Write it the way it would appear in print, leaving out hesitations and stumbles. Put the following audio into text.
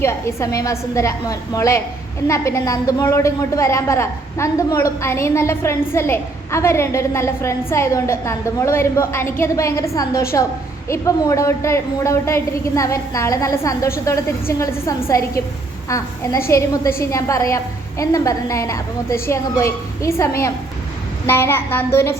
ഈ സമയം വസുന്ധര, മോളെ എന്നാ പിന്നെ നന്ദുമോളോട് ഇങ്ങോട്ട് വരാൻ പറ. നന്ദുമോളും അനിയും നല്ല ഫ്രണ്ട്സ് അല്ലേ? അവർ രണ്ടുപേരും നല്ല ഫ്രണ്ട്സ് ആയതുകൊണ്ട് നന്ദുമോൾ വരുമ്പോൾ എനിക്കത് ഭയങ്കര സന്തോഷമാവും. ഇപ്പം മൂഡൗട്ടായിട്ടിരിക്കുന്ന അവൻ നാളെ നല്ല സന്തോഷത്തോടെ തിരിച്ചും കളിച്ച് സംസാരിക്കും. ആ എന്നാൽ ശരി മുത്തശ്ശി, ഞാൻ പറയാം എന്നും പറഞ്ഞു നയന. അപ്പം മുത്തശ്ശി അങ്ങ് പോയി. ഈ സമയം നയന നന്ദുവിനെ